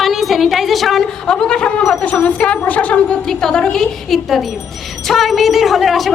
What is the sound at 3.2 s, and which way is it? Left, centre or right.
Speech, centre.